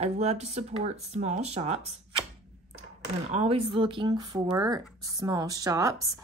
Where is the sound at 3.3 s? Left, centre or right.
Right.